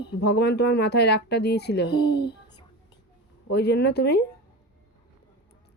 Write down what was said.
ভগবান তোমার মাথায় রাগটা দিয়েছিল, ওই জন্য তুমি।